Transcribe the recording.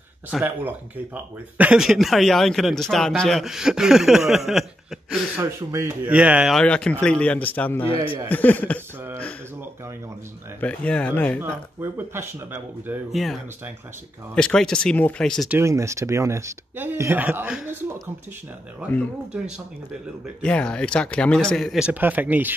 That's about all I can keep up with. No, yeah, I can understand. Yeah, doing the work, bit of social media. Yeah, I completely understand that. Yeah. There's a lot going on, isn't there? But yeah, no, we're passionate about what we do. Yeah. We understand classic cars. It's great to see more places doing this, to be honest. Yeah. I mean, there's a lot of competition out there, right? But we're all doing something a little bit different. Yeah, exactly. I mean, it's a perfect niche.